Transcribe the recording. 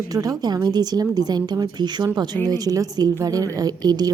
সূত্রটা ওকে আমি দিয়েছিলাম, ডিজাইনটা আমার ভীষণ পছন্দ হয়েছিল, সিলভারের এডির।